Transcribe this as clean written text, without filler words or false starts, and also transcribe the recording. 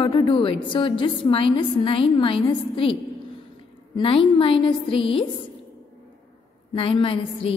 How to do it? So just minus 9 minus 3. 9 minus 3 is 9 minus 3.